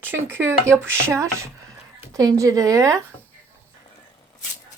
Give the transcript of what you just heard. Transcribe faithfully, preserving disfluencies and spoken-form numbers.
Çünkü yapışar tencereye.